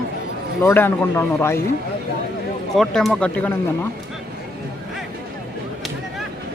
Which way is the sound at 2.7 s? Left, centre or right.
Centre.